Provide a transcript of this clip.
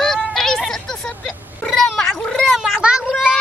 এই সত্য সত্য রে মাগুর রে মাগুর।